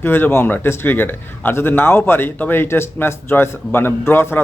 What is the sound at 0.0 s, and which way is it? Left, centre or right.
A man's voice, left.